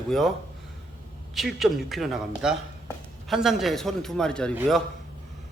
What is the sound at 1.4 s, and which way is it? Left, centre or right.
Speech, centre.